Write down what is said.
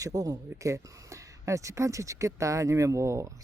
이렇게 집 한 채 짓겠다 아니면 뭐.